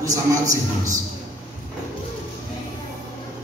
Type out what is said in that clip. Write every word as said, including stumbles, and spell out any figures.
Os amados irmãos.